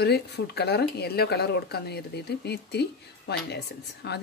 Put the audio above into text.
ഒരു food colour, yellow colour കൊടുക്കാമെന്ന് കരുതിയിട്ട് പിന്നെ ഇത്തിരി വാനില എസൻസ്. ആദ്യം.